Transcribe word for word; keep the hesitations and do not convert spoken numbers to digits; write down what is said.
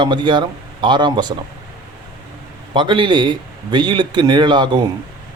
அதிகாரம் ஆறாம் வசனம். பகலிலே வெயிலுக்கு நிழலாகவும்.